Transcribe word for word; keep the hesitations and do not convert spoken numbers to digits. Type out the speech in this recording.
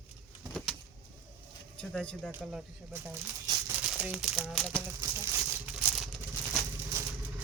જુદા જુદા કલર છે બધા, પ્રિન્ટ પણ અલગ અલગ છે.